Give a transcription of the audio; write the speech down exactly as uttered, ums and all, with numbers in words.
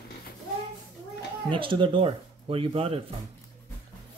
Where's, where? Next to the door, where you brought it from.